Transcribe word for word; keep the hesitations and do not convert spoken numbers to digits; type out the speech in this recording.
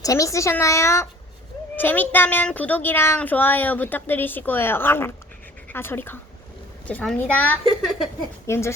재밌으셨나요? 재밌다면 구독이랑 좋아요 부탁드리시고요. 아, 저리 가. 죄송합니다. 윤조.